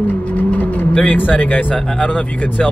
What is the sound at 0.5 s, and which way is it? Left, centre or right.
Vehicle, left.